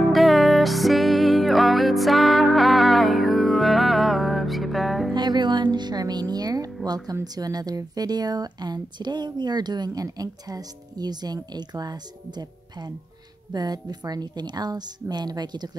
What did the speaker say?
Undersea, oh, it's I who loves you best. Hi everyone, Charmaine here. Welcome to another video, and today we are doing an ink test using a glass dip pen. But before anything else, may I invite you to click